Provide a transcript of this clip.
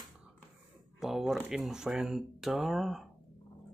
Power inverter.